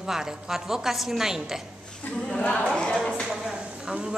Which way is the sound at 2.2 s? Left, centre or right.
Centre.